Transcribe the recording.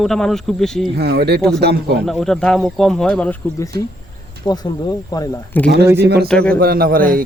ওটা মানুষ খুব বেশি হ্যাঁ, ওটা একটু দাম কম। না, ওটার দামও কম হয়, মানুষ খুব বেশি পছন্দ করে না। গিরা হইছে কোন টাকা? পারে না পারে।